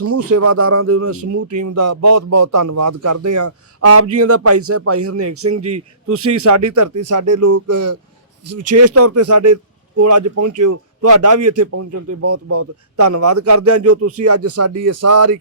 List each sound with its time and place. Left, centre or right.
0.4 s a man's voice: right
1.3 s a man's voice: right
6.4 s a man's voice: right
11.0 s a man's voice: right